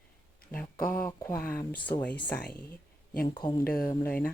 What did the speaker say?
แล้วก็ความสวยใส ยังคงเดิมเลยนะ